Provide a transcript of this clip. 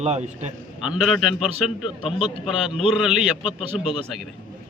ಇಷ್ಟೇ. 110%, 90 100ರಲ್ಲಿ 70% ಬೋಗಸ್ ಆಗಿದೆ.